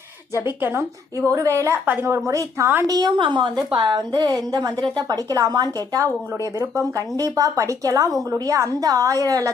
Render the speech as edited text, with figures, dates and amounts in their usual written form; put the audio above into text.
ஜபிக்கணும். ஒருவேளை 11 முறை தாண்டியும் நம்ம வந்து இந்த மந்திரத்தை படிக்கலாமான்னு கேட்டால் உங்களுடைய விருப்பம், கண்டிப்பாக படிக்கலாம். உங்களுடைய அந்த 1000